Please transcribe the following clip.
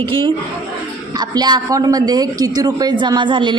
की आपल्या अकाउंटमध्ये किती रुपये जमा झालेले.